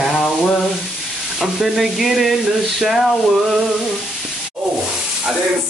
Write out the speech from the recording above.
Shower. I'm finna get in the shower. Oh, I didn't.